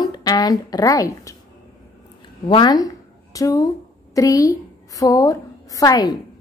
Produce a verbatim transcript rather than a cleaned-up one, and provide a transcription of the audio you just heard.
And write. One, two, three, four, five.